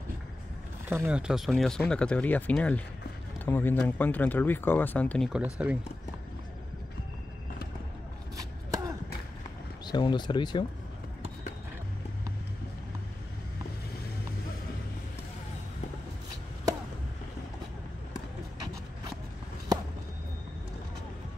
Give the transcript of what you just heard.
Torneo de Estados Unidos, segunda categoría final. Estamos viendo el encuentro entre Luis Cobas ante Nicolás Servín. Segundo servicio.